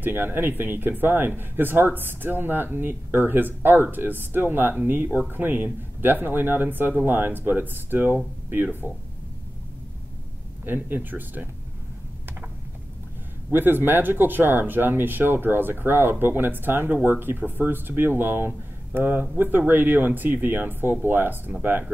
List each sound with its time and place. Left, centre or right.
0.0 s speech: right
10.6 s speech: right
13.5 s speech: right